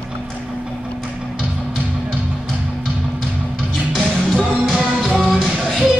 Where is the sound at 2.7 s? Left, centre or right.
Centre.